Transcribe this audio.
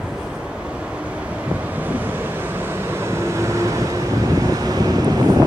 (no speech)